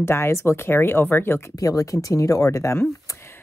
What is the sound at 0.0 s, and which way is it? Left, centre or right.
Speech, left.